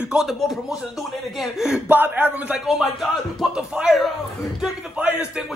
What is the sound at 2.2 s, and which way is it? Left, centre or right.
Speech, right.